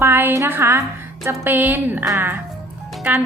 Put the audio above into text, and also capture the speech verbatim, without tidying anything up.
ไปนะคะจะเป็นอ่า การ